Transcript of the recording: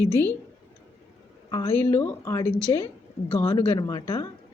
ఇది ఆయిల్ ఆడించే గానుగనమాట.